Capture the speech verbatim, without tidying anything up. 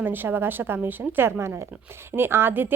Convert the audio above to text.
മനുഷ്യാവകാശ കമ്മീഷൻ ചെയർമാനായിരുന്നു. ഇനി ആദ്യത്തെ